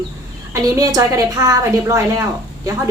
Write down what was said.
อันนี้แม่จอยก็ได้ผ่าไปเรียบร้อยแล้ว เดี๋ยวเฮา